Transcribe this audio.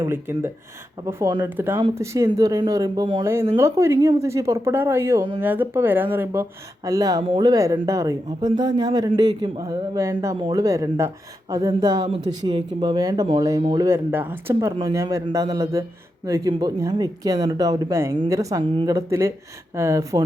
വിളിക്കുന്നത്. അപ്പോൾ ഫോൺ എടുത്തിട്ട് ആ മുത്തശ്ശി എന്ത് പറയുന്നു പറയുമ്പോൾ, മോളെ നിങ്ങളൊക്കെ ഒരുങ്ങിയോ മുത്തശ്ശി, പുറപ്പെടാറായോ? ഞാനതിപ്പോൾ വരാമെന്ന് പറയുമ്പോൾ, അല്ല മോള് വരണ്ട അറിയും. അപ്പോൾ എന്താ ഞാൻ വരണ്ടേ ചോദിക്കും. അത് വേണ്ട മോള് വരണ്ട. അതെന്താ മുത്തശ്ശി ചോദിക്കുമ്പോൾ, വേണ്ട മോളെ മോള് വരണ്ട. അച്ഛൻ പറഞ്ഞോ ഞാൻ വരണ്ട എന്നുള്ളത് ചോദിക്കുമ്പോൾ ഞാൻ വെക്കുകയെന്ന് പറഞ്ഞിട്ട് അവർ ഭയങ്കര സങ്കടത്തിൽ ഫോൺ.